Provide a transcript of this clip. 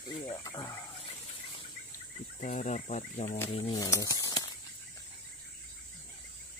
Iya, kita dapat jamur ini ya guys.